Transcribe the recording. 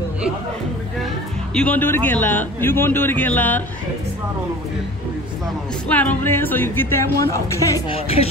You gonna do it again, love. You gonna do it again, love. Slide on over there. Slide over there so you get that one. Okay.